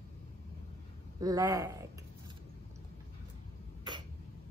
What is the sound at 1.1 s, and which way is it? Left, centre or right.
Speech, centre.